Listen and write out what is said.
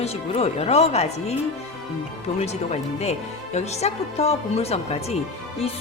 식으로 여러 가지 보물지도가 있는데 여기 시작부터 보물섬까지 이